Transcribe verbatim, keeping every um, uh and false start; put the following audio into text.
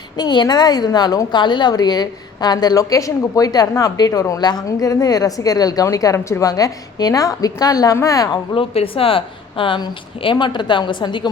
நீங்கள் என்னதான் இருந்தாலும் காலையில் அவர் அந்த லொக்கேஷனுக்கு போயிட்டாருன்னா அப்டேட் வரும்ல, அங்கேருந்து ரசிகர்கள் கவனிக்க ஆரம்பிச்சிருவாங்க. ஏன்னா விக்கா இல்லாமல் அவ்வளோ பெருசாக ஏமாற்றத்தை அவங்க சந்திக்க.